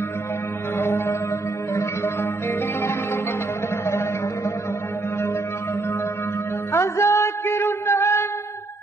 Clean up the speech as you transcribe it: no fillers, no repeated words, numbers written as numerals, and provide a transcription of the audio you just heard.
أذاكر أنت؟